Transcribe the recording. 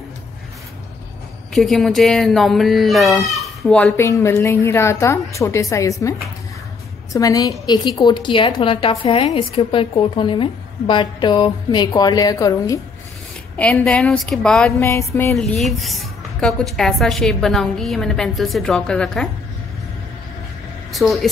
क्योंकि मुझे normal wall paint मिल नहीं रहा था छोटे साइज़ में। सो मैंने एक ही कोट किया है, थोड़ा टफ है इसके ऊपर कोट होने में, बट मैं एक और लेयर करूँगी। एंड then उसके बाद मैं इसमें लीव्स का कुछ ऐसा शेप बनाऊंगी, ये मैंने पेंसिल से ड्रॉ कर रखा है। सो इस